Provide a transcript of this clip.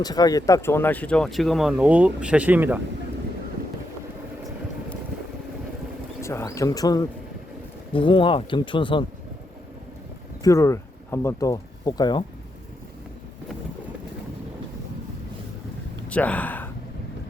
산책하기 딱 좋은 날씨죠. 지금은 오후 3시입니다. 자, 경춘 무궁화 경춘선 view를 한번 또 볼까요? 자,